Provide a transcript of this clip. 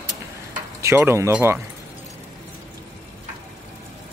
调整的话。